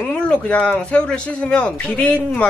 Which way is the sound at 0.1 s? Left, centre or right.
Left.